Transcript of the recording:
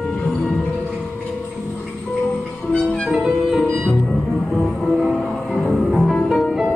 (no speech)